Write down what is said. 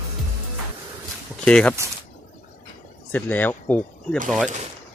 โอเคครับ เสร็จแล้วปลูกเรียบร้อย